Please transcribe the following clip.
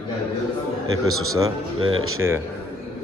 Ephesus'a ve şeye.